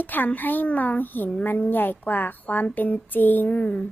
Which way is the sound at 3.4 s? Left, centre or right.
Left.